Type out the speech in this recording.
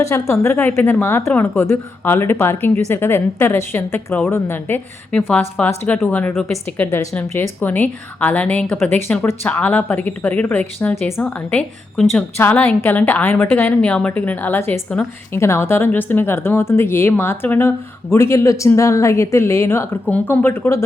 చాలా తొందరగా అయిపోయిందని మాత్రం అనుకోదు. ఆల్రెడీ పార్కింగ్ చూసారు కదా, ఎంత రష్, ఎంత క్రౌడ్ ఉందంటే మేము ఫాస్ట్గా 200 రూపీస్ టికెట్ దర్శనం చేసుకొని, అలానే ఇంకా ప్రదక్షిణలు కూడా చాలా పరిగెట్టి పరిగెట్టి ప్రదక్షిణలు చేసాం. అంటే కొంచెం చాలా ఇంకా అంటే ఆయన మట్టుకు ఆయన, నా మట్టుకు నేను అలా చేసుకున్నాం. ఇంకా నా అవతారం చూస్తే మీకు అర్థమవుతుంది, ఏ మాత్రమైనా గుడికి వెళ్ళి వచ్చిన దానిలాగైతే లేను. అక్కడ కుంకుమ పట్టు కూడా.